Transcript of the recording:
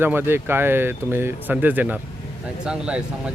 समाजामध्ये काय तुम्ही संदेश देणार? नाही, चांगलं आहे समाज.